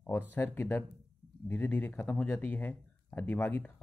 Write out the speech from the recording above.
और सर की दर्द धीरे धीरे ख़त्म हो जाती है और दिमागी।